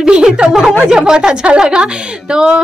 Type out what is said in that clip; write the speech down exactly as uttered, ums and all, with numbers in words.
भी, तो वो मुझे बहुत अच्छा लगा। तो।